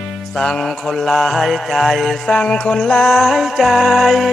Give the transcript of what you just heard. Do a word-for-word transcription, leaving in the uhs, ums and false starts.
สั่งคนหลายใจ สั่งคนหลายใจ